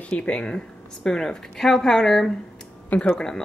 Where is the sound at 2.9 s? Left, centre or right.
Left.